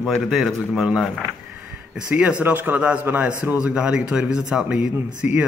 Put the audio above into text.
מורה דרך, זאגט די גמרא ניין. ושאו את ראש כל עדת בני ישראל, זאגט די הייליגע תורה, וויאזוי ציילט מען אידן? שאו.